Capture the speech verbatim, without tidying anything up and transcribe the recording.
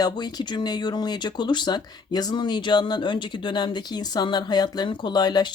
Bu iki cümleyi yorumlayacak olursak, yazının icadından önceki dönemdeki insanlar hayatlarını kolaylaştırmak